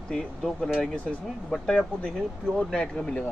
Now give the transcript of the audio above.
दो कलर आएंगे सर इसमें। दुपट्टा भी आपको देखेंगे प्योर नेट का मिलेगा।